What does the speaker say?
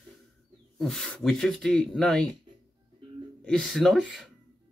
Oof, with 59, it's nice.